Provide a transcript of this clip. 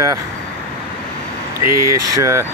És